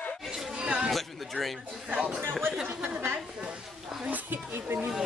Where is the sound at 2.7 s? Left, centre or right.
Right.